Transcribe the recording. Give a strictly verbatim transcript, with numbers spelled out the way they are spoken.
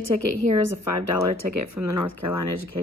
Ticket here is a five dollar ticket from the North Carolina Education.